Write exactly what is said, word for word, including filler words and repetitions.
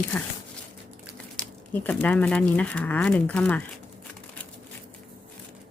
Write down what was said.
ค่ะ ที่กลับด้านมาด้านนี้นะคะ ดึงเข้ามา